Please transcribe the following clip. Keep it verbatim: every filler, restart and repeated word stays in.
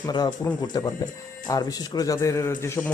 আপনারা পূরণ করতে পারবেন। আর বিশেষ করে যাদের যেসব।